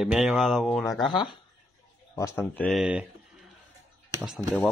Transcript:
Me ha llegado una caja bastante, bastante guapa.